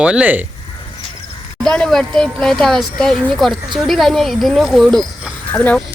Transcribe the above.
അല്ലേ? ഇതാണ് ഇവിടുത്തെ ഇപ്പോഴത്തെ അവസ്ഥ. ഇനി കുറച്ചുകൂടി കഴിഞ്ഞാൽ ഇതിന് കൂടും. അപ്പം.